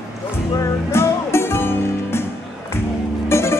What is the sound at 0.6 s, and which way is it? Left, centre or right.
Music, left.